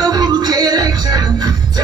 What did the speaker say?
ఊరు చేరే క్షణం.